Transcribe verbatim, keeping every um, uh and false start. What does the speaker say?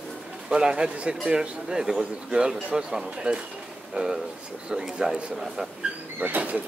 Well, I had this experience today. There was this girl, the first one who played uh, so, so Ysaÿe Sonata, but she said,